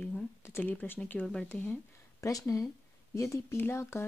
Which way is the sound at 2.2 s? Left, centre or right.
Left.